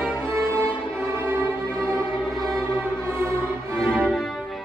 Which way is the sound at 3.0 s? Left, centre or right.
Right.